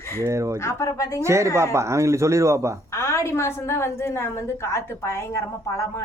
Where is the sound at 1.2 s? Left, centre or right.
Right.